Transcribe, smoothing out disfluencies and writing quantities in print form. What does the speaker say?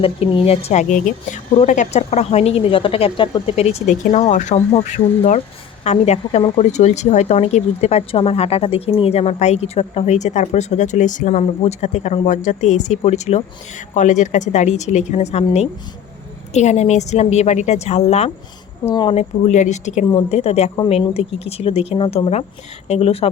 তোমাদেরকে নিয়ে যাচ্ছি আগে আগে। পুরোটা ক্যাপচার করা হয়নি, কিন্তু যতটা ক্যাপচার করতে পেরেছি দেখে নাও, অসম্ভব সুন্দর। আমি দেখো কেমন করে চলছি, হয়তো অনেকেই বুঝতে পারছো আমার হাঁটাটা দেখে নিয়ে যে আমার পায়ে কিছু একটা হয়েছে। তারপরে সোজা চলে এসেছিলাম আমরা ভোজ খাতে, কারণ বরযাত্রী এসেই পড়েছিল, কলেজের কাছে দাঁড়িয়েছিল এখানে সামনেই। এখানে আমি এসেছিলাম বিয়ে বাড়িটা ঝালদা, অনেক পুরুলিয়া ডিস্ট্রিক্টের মধ্যে। তো দেখো মেনুতে কী কী ছিল দেখে নাও তোমরা, এগুলো সব।